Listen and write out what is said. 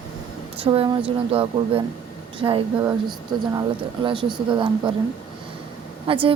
সবাই আমার জন্য দোয়া করবেন, শারীরিকভাবে অসুস্থ যেন আল্লাহ সুস্থতা দান করেন। আচ্ছা।